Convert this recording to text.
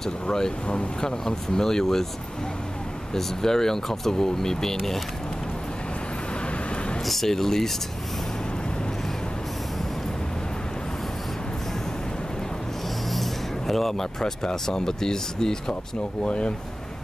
To the right, I'm kind of unfamiliar with. It's very uncomfortable with me being here, to say the least. I don't have my press pass on, but these cops know who I am.